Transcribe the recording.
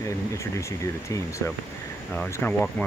introduce you to the team. So I'm just going to walk my